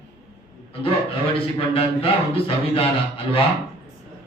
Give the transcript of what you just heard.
ಒಂದು ಅಳವಡಿಸಿಕೊಂಡಂತ ಒಂದು ಸಂವಿಧಾನ ಅಲ್ವಾ?